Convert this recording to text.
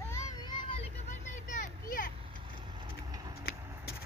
ये वाली कबर मेरी बहन की है।